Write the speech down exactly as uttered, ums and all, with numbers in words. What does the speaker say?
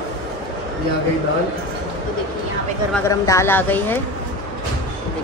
ये आ गई दाल। तो देखिए यहाँ पे गर्मा गर्म दाल आ गई है।